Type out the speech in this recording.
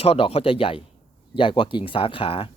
ช่อดอกเขาจะใหญ่ ใหญ่กว่ากิ่งสาขา